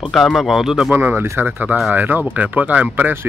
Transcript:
Porque además cuando tú te pones a analizar esta talla de no, porque después caen presos.